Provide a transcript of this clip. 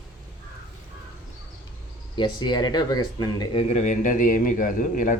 SCR ఉపయోగిస్తుందండి, ఇంక రెండోది ఏమీ కాదు. ఇలా.